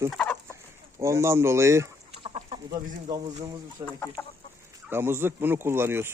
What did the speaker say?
Ondan dolayı Bu da bizim damızlığımız bu seneki. Damızlık bunu kullanıyorsun.